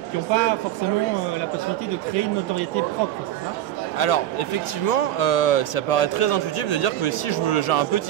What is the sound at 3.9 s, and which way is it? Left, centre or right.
A man's voice, left.